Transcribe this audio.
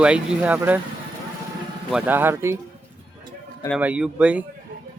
આવી ગયું છે આપણે વધાહારથી અને એમાં યુગભાઈ.